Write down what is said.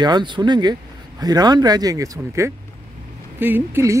बयान सुनेंगे, हैरान रह जाएंगे सुन के कि इनके लिए।